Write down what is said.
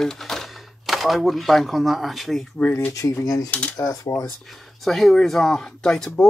I wouldn't bank on that actually really achieving anything earthwise. So here is our data board.